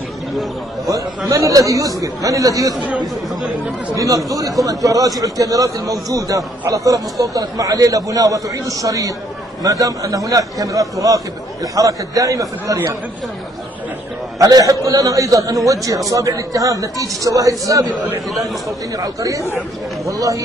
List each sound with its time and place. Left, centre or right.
0.3 s a man's voice: centre
0.9 s speech: right
3.9 s a man's voice: right
14.4 s a man's voice: right
18.9 s a man's voice: right